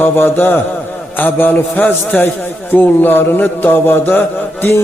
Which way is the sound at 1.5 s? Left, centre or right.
Left.